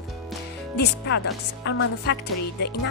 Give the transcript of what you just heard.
These products are manufactured in